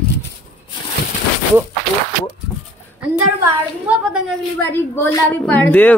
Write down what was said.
वो अंदर बाहर दूंगा पतंग अगली बारी, बोला भी पाड़। देख।